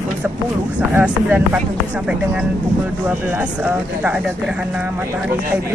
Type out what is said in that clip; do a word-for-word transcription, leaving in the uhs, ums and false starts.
Pukul sepuluh, sembilan empat puluh tujuh sampai dengan pukul dua belas kita ada gerhana matahari hybrid.